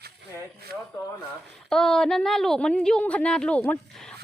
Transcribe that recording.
แหมที่เขาตอนะ เออ นั่นน่ะลูกมันยุ่งขนาดลูกมัน